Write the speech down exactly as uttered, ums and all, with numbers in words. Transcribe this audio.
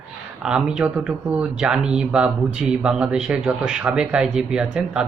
আমি যতটুকু জানি বা বুঝি, বাংলাদেশের যত সাবেক আইজিপি আছেন তাদের।